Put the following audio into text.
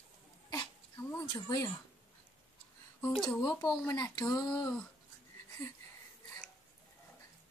Eh, kamu wong Jawa ya? Wong Jawa apa wong Manado?